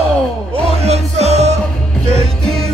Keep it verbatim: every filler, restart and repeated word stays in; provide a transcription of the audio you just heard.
오연서 케이티.